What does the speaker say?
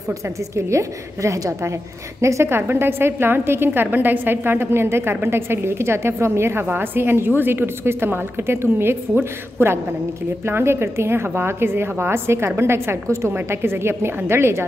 Photosynthesis के लिए रह जाता है। नेक्स्ट है carbon dioxide। Plant take in carbon dioxide, plant अपने अंदर कार्बन डाइऑक्साइड लेके जाते हैं फ्रॉम एयर, हवा से, and use it, और इसको इस्तेमाल करते हैं to make food, खुराक बनाने के लिए। प्लांट क्या करते हैं, हवा से कार्बन डाइऑक्साइड को स्टोमेटा के जरिए अपने अंदर ले जाते।